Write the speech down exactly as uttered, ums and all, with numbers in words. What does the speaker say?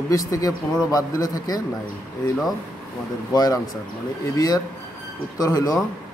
চব্বিশ থেকে পনেরো বাদ দিলে থাকে নাইন। এই হলো আমাদের গয়ের আনসার, মানে এবি এর উত্তর হইল।